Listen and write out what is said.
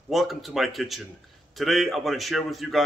Welcome to my kitchen. Today I want to share with you guys